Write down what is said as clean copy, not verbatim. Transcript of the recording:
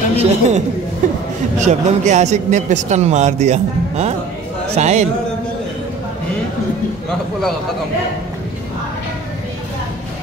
शबनम के आशिक ने पिस्टन मार दिया। हाँ साहिल। खत्म।